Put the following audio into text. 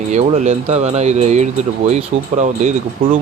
நீங்கள் எவ்வளோ லென்த்தாக வேணால் இதை இழுத்துட்டு போய் சூப்பராக வந்து இதுக்கு புழு.